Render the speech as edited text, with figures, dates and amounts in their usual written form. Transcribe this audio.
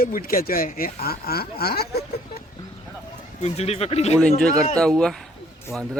Boot ખેંચવાય એ આ આ આ પૂંછડી પકડી. ફૂલ એન્જોય કરતા હુઆ વાંદરા.